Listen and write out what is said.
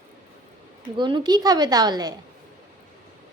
গনু কি খাবে তাহলে?